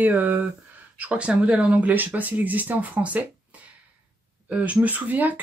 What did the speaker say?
Je crois que c'est un modèle en anglais, je sais pas s'il existait en français. Je me souviens.